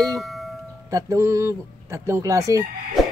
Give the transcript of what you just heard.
Tatlong klase.